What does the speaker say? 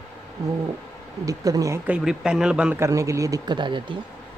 वो दिक्कत नहीं है। कई बार पैनल बंद करने के लिए दिक्कत आ जाती है।